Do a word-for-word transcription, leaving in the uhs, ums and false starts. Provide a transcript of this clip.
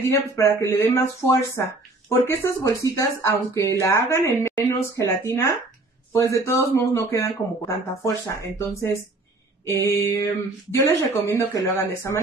Pues para que le dé más fuerza, porque estas bolsitas, aunque la hagan en menos gelatina, pues de todos modos no quedan como con tanta fuerza. Entonces, eh, yo les recomiendo que lo hagan de esa manera.